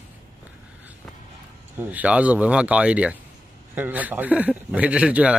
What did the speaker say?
小儿子文化高一点，没事就来。